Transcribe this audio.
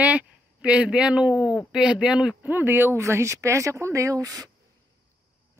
Perdendo com Deus. A gente perde é com Deus.